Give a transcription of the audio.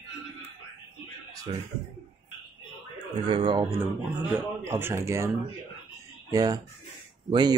Sorry. If we will open the 100 option again, yeah, when you